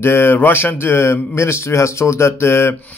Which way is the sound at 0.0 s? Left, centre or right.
Left.